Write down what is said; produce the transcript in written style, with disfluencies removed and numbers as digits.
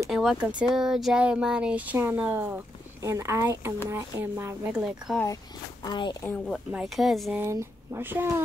And welcome to J Money's channel. And I am not in my regular car. I am with my cousin, Marshawn.